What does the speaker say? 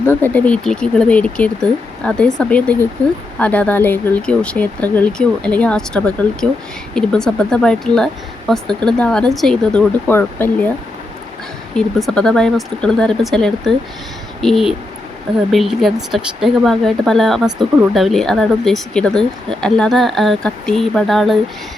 ഒന്നും തന്നെ വീട്ടിലേക്ക് നിങ്ങൾ മേടിക്കരുത്. അതേസമയം നിങ്ങൾക്ക് അനാഥാലയങ്ങളിലേക്കോ ക്ഷേത്രങ്ങളിലേക്കോ അല്ലെങ്കിൽ ആശ്രമങ്ങളിലേക്കോ ഇരുമ്പ് സംബന്ധമായിട്ടുള്ള വസ്തുക്കൾ ദാനം ചെയ്യുന്നത് കൊണ്ട് കുഴപ്പമില്ല. ഇരുമ്പ് സംബന്ധമായ വസ്തുക്കൾ എന്ന് പറയുമ്പോൾ ചിലയിടത്ത് ഈ ബിൽഡിംഗ് കൺസ്ട്രക്ഷന്റെയൊക്കെ ഭാഗമായിട്ട് പല വസ്തുക്കളും ഉണ്ടാവില്ലേ, അതാണ് ഉദ്ദേശിക്കുന്നത്. അല്ലാതെ കത്തി, മടാൾ.